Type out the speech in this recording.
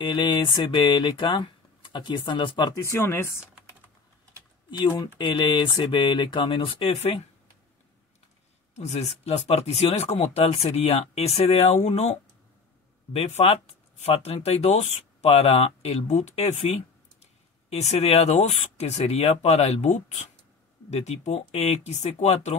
lsblk, aquí están las particiones, y un lsblk-f. Entonces, las particiones como tal sería SDA1, BFAT, FAT32 para el boot EFI, SDA2 que sería para el boot de tipo EXT4.